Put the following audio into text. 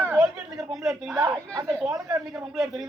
டோல்கேட்ல இருக்கிற பொம்பளை தெரியுதா? அந்த சோளக்காட்டுல இருக்கிற பொம்பளை தெரியுதா?